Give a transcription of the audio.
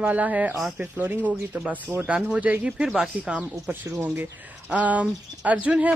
वाला है और फिर फ्लोरिंग होगी तो बस वो डन हो जाएगी, फिर बाकी काम ऊपर शुरू होंगे। अर्जुन है।